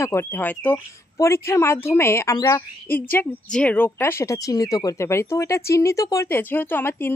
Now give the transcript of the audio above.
করতে হয়। তো পরীক্ষার মাধ্যমে আমরা এক্সাক্ট যে রোগটা সেটা চিহ্নিত করতে পারি। তো এটা চিহ্নিত করতে যেহেতু আমার 3